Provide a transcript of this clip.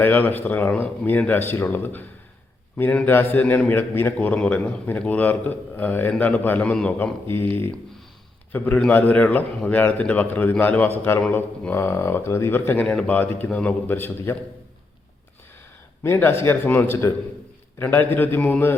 2.25 നക്ഷത്രങ്ങളാണ് മീനൻ രാശിയിലുള്ളത്. മീനൻ രാശി തന്നെയാണ് മീനക്കൂറെന്ന് പറയുന്നത്. മീനക്കൂറുകാർക്ക് എന്താണ് ഫലമെന്ന് നോക്കാം. ഈ ഫെബ്രുവരി 4 വരെയുള്ള വ്യാഴത്തിന്റെ വക്രഗതി, 4 മാസക്കാലമുള്ള വക്രഗതി ഇവർക്ക് എങ്ങനെയാണ് ബാധിക്കുന്നതെന്ന് നമുക്ക് പരിശോധിക്കാം. മീനൻ രാശിക്കാരെ സംബന്ധിച്ചിട്ട് 2023